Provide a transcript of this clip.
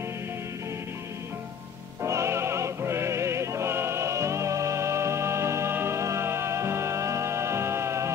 How great thou art.